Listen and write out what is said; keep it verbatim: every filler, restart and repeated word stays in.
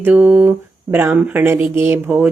ಬ್ರಾಹ್ಮಣರಿಗೆ ಭೋಜನ.